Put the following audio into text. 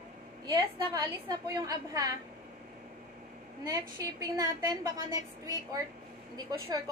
Yes, nakaalis na po yung Abha. Next shipping natin, baka next week or hindi ko sure.